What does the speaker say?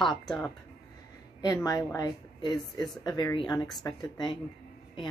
Popped up in my life is a very unexpected thing.